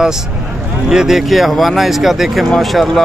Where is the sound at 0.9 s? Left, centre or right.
Centre.